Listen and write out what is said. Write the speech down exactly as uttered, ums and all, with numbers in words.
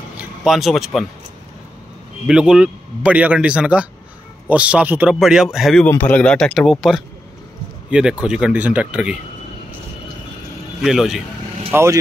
पाँच सौ पचपन, बिल्कुल बढ़िया कंडीशन का और साफ सुथरा बढ़िया हैवी बम्पर लग रहा है ट्रैक्टर के ऊपर। ये देखो जी कंडीशन ट्रैक्टर की, ये लो जी, आओ जी।